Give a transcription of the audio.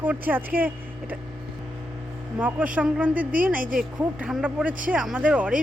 করছে আজকে। এটা মকর সংক্রান্তির দিন, এই যে খুব ঠান্ডা পড়েছে আমাদের।